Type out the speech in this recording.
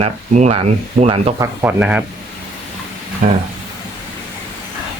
นะครับมู่หลานมู่หลานต้องพักผ่อนนะครับ